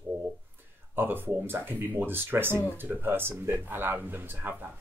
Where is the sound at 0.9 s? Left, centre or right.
Right.